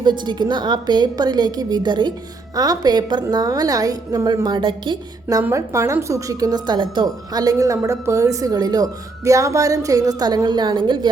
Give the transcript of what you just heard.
വെച്ചിരിക്കുന്ന ആ പേപ്പറിലേക്ക് വിതറി ആ പേപ്പർ നാലായി നമ്മൾ മടക്കി നമ്മൾ പണം സൂക്ഷിക്കുന്ന സ്ഥലത്തോ അല്ലെങ്കിൽ നമ്മുടെ പേഴ്സുകളിലോ വ്യാപാരം ചെയ്യുന്ന സ്ഥലങ്ങളിലാണെങ്കിൽ.